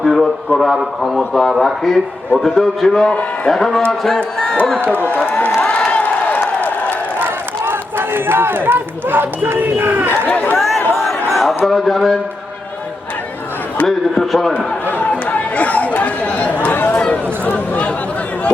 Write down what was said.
প্রতিরোধ করার ক্ষমতা রাখি। অতীতেও ছিল, এখনো আছে, ভবিষ্যতেও থাকবে। আপনারা জানেন, প্লিজ একটু শোনেন।